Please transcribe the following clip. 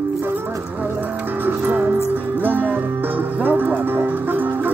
Because my color, it shines no matter the weather.